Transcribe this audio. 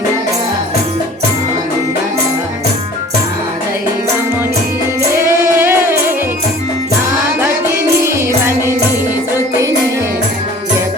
నా దైవము నీవే, నా గతి నీవని నీ శృతినే.